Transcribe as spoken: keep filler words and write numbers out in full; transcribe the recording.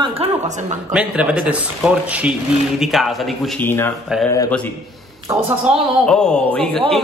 Mancano cose, mancano cose. Mentre Vedete scorci di, di casa, di cucina, eh, così. Cosa sono? Cosa Oh, i, i